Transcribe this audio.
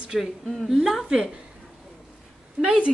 Love it. Amazing.